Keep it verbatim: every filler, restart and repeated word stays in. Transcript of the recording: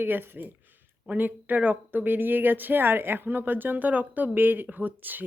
গেছে, অনেকটা রক্ত বেরিয়ে গেছে, আর এখনও পর্যন্ত রক্ত বের হচ্ছে।